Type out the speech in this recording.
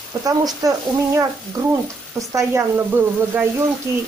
Потому что у меня грунт постоянно был влагоемкий.